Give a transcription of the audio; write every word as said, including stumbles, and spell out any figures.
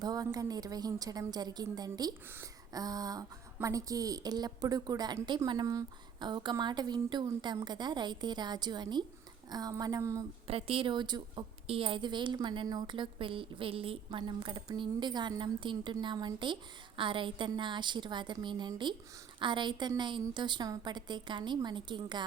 వైభవంగా నిర్వహించడం జరిగిందండి. మనకి ఎల్లప్పుడూ కూడా అంటే మనం ఒక మాట వింటూ ఉంటాం కదా, రైతే రాజు అని. మనం ప్రతిరోజు ఈ ఐదు వేలు మన నోట్లోకి వెళ్ళి వెళ్ళి మనం కడుపు నిండుగా అన్నం తింటున్నామంటే ఆ రైతన్న ఆశీర్వాదమేనండి. ఆ రైతన్న ఎంతో శ్రమ పడితే కానీ మనకి ఇంకా.